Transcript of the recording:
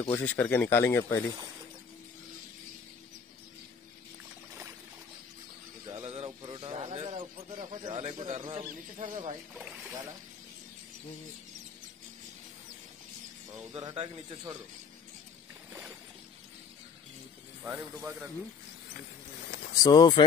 कोशिश करके निकालेंगे पहले। जाला जरा ऊपर उठा, जाला जरा ऊपर तो रखो, जाले को डर रहा। नीचे छोड़ दो भाई जाला। हाँ, उधर हटा के नीचे छोड़ दो, पानी में डुबा के रख दो। So friend.